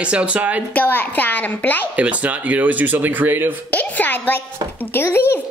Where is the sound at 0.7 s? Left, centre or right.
Left.